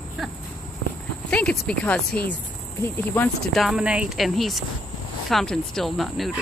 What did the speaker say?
I think it's because he wants to dominate, and Compton's still not neutered.